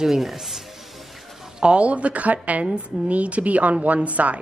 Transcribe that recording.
Doing this. All of the cut ends need to be on one side.